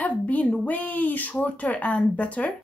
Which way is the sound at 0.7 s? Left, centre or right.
Left.